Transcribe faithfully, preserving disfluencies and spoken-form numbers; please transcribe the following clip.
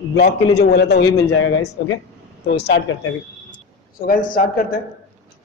Blog के लिए जो बोला था वही मिल जाएगा गाइस। ओके, तो स्टार्ट करते हैं अभी। So guys start करते हैं।